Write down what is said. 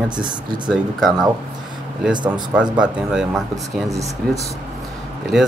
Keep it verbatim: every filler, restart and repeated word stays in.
Inscritos aí do canal, beleza? Estamos quase batendo aí a marca dos quinhentos inscritos, beleza?